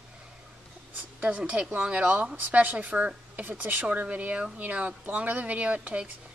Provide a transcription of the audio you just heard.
It doesn't take long at all, especially for if it's a shorter video. You know, the longer the video it takes,